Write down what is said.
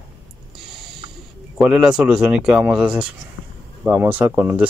¿Cuál es la solución y qué vamos a hacer? Vamos a con un